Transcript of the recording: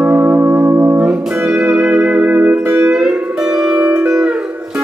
(no speech)